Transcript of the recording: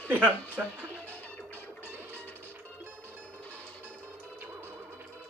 やった。